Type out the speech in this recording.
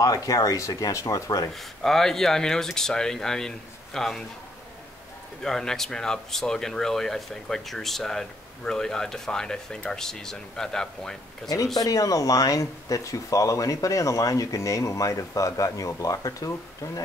Lot of carries against North Reading. Yeah, I mean, it was exciting. I mean, our next man up slogan really, I think, like Drew said, really defined, I think, our season at that point. Anybody on the line that you follow, anybody on the line you can name who might have gotten you a block or two during that?